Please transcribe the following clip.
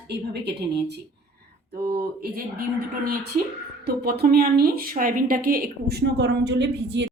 এইভাবে কেটে নিয়েছি। তো এই যে ডিম দুটো নিয়েছি। তো প্রথমে আমি সয়াবিনটাকে একটু উষ্ণ গরম জলে ভিজিয়ে।